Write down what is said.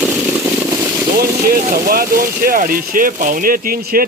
200, 225, 250, 275.